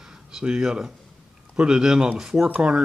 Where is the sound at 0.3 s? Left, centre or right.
Centre.